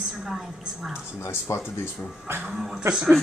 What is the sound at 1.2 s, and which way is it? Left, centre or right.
Speech, left.